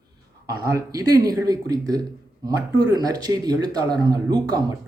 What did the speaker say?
ஆனால் இதே நிகழ்வை குறித்து மற்றொரு நற்செய்தி எழுத்தாளரான லூக்கா மட்டும்